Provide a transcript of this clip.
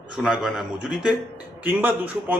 সোনা গয়না মজুরিতে কিংবা 250।